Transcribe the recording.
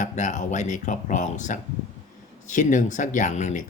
นะเอาไว้ในครอบครองสัก ชิ้นหนึ่งสักอย่างหนึ่งเนี่ย